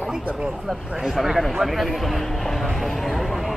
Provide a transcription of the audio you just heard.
En Sudamérica no, en Sudamérica viene con.